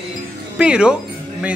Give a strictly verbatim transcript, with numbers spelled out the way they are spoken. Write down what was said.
Pero me